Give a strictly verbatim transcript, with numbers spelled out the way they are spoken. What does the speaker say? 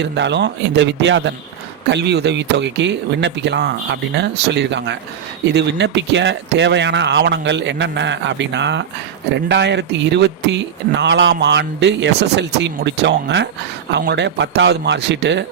இருந்தாலும் இந்த வித்யாதன் கல்வி உதவித்தொகைக்கு விண்ணப்பிக்கலாம் அப்படின்னு சொல்லியிருக்காங்க. இது விண்ணப்பிக்க தேவையான ஆவணங்கள் என்னென்ன அப்படின்னா, ரெண்டாயிரத்தி இருபத்தி நாலாம் ஆண்டு எஸ்எஸ்எல்சி முடித்தவங்க அவங்களுடைய பத்தாவது மார்க் ஷீட்டு.